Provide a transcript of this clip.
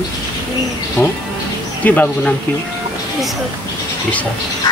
हो, त्यो बाबुको नाम के हो? विशाल।